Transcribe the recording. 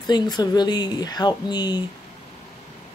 Things have really helped me.